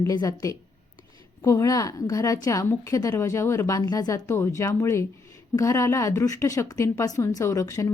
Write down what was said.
जाते. कोहळा घराच्या मुख्य दरवाजावर बांधला जातो, ज्यामुळे घराला दुष्ट शक्तींपासून संरक्षण.